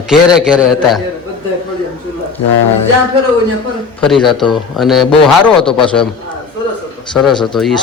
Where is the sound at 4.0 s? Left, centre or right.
Centre.